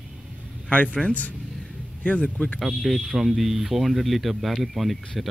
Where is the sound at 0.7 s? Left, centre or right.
Left.